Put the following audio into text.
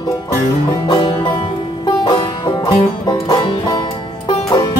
(no speech)